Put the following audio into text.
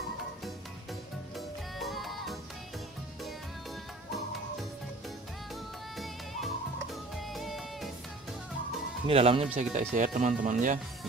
Ini dalamnya bisa kita isi air teman-teman ya.